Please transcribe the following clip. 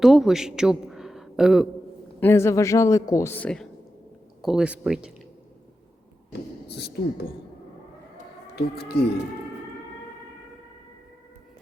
Того, щоб не заважали коси, коли спить. Це ступа. Товкти.